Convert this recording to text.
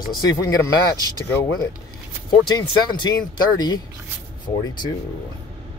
Let's see if we can get a match to go with it. 14, 17, 30, 42.